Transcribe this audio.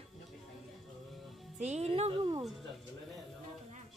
Txiv noj mus.